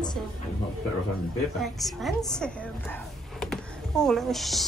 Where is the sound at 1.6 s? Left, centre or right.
Centre.